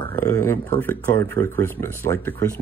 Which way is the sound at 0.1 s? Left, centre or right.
Centre.